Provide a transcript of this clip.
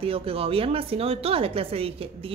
Que gobierna, sino de toda la clase.